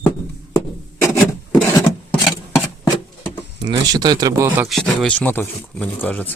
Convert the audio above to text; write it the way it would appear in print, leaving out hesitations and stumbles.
Ну, я считаю, треба було так, считаю, весь шматочок, мені кажеться.